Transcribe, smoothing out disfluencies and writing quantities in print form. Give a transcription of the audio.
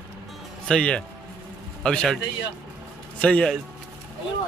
सही है। अब शर्ट सही है।